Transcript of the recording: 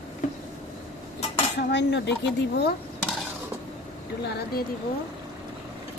একটু সামান্য ডেকে দিব, একটু লাড়া দিয়ে দিব।